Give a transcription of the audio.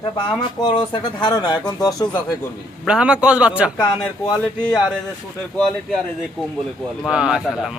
এটা বাহামা করস একটা ধারণা, এখন দর্শক যাচাই করবি। ব্রাহ্মা কস বাচ্চা। কানের কোয়ালিটি আর এই যে স্যুটের কোয়ালিটি আর এই যে কম্বলের কোয়ালিটি। মাশাআল্লাহ।